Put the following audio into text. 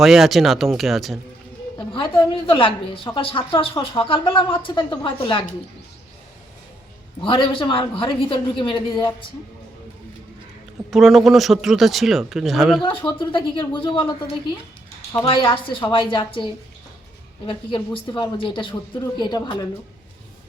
ভয়ে আছেন, আতঙ্কে আছেন? তা ভয় তো এমনি তো লাগবে। সকাল 7টা সকালবেলা মারছে, তাহলে তো ভয় তো লাগবেই। ঘরে বসে মার, ঘরের ভিতরে ঢুকে মেরে দিয়ে যাচ্ছে। পুরনো কোনো শত্রুতা ছিল কি ঝামেলা? কোনো শত্রুতা কী করে বুঝবো বলো তো দেখি? সবাই আসছে, সবাই যাচ্ছে, এবার কী করে বুঝতে পারবো যে এটা শত্রু কি এটা ভালো লোক?